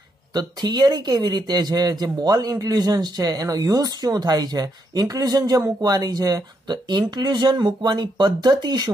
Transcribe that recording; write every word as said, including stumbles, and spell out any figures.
તો થિયરી કેવી રીતે છે, જે બોલ ઇન્ક્લુઝન્સ છે એનો યુઝ શું થાય છે, ઇન્ક્લુઝન જે મૂકવાની છે તો ઇન્ક્લુઝન મૂકવાની પદ્ધતિ શું.